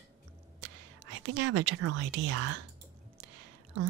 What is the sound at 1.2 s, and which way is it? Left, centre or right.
Speech, right.